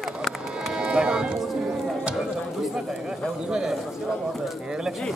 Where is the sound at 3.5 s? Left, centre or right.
Centre.